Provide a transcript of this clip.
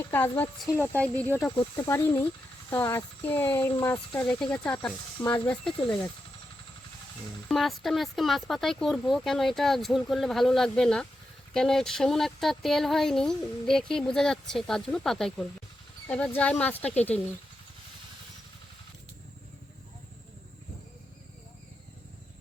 কাজ বাজ ছিল তাই ভিডিওটা করতে পারিনি। তো আজকে এই মাছটা রেখে গেছে আর মাছ বেচতে চলে গেছে। মাছটা আমি আজকে মাছ পাতাই করব, কেন এটা ঝোল করলে ভালো লাগবে না, কেন সেমন একটা তেল হয়নি দেখি বোঝা যাচ্ছে, তার জন্য পাতাই করব। এবার যাই মাছটা কেটে নিই।